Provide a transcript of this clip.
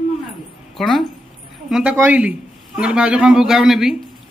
କ'ଣ ମୁଁ ତ କହିଲି, ମୁଁ କହିଲି ଭାଉଜ କ'ଣ ଭୋଗ ଆଉ ନେବି।